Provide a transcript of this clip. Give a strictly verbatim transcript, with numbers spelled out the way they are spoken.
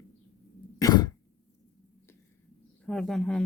Pardon hanım.